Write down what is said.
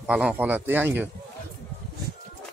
Balon holati yangi.